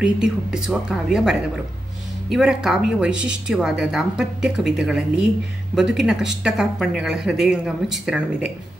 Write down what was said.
ಪ್ರೀತಿ ಹುಟ್ಟಿಸುವ ಕಾವ್ಯ ಬರೆದವರು. ಇವರ ಕಾವ್ಯ ವೈಶಿಷ್ಟ್ಯವಾದ ದಾಂಪತ್ಯ ಕವಿತೆಗಳಲ್ಲಿ ಬದುಕಿನ ಕಷ್ಟ ಕಾರ್ಪಣ್ಯಗಳ ಹೃದಯಂಗಮ ಚಿತ್ರಣವಿದೆ.